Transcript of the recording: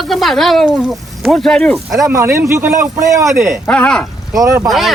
કે મારા હું સર્યું. અરે મને એમ થયું કે લા ઉપડે આવવા દે. હા હા. તોર.